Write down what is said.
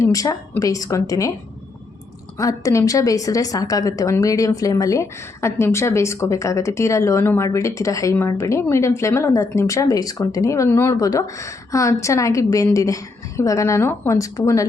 ನಿಮಿಷ ಬೇಯಿಸ್ಕೊತೀನಿ. 10 ನಿಮಿಷ ಬೇಯಿಸಿದ್ರೆ ಸಾಕಾಗುತ್ತೆ. ಒಂದು ಮೀಡಿಯಮ್ ಫ್ಲೇಮಲ್ಲಿ 10 ನಿಮಿಷ ಬೇಯಿಸ್ಕೋಬೇಕಾಗುತ್ತೆ. ತೀರಾ ಲೋನು ಮಾಡಬೇಡಿ, ತೀರಾ ಹೈ ಮಾಡಬೇಡಿ. ಮೀಡಿಯಮ್ ಫ್ಲೇಮಲ್ಲಿ ಒಂದು 10 ನಿಮಿಷ ಬೇಯಿಸ್ಕೊತೀನಿ. ಇವಾಗ ನೋಡ್ಬೋದು, ಚೆನ್ನಾಗಿ ಬೆಂದಿದೆ. ಇವಾಗ ನಾನು ಒಂದು ಸ್ಪೂನಲ್ಲಿ.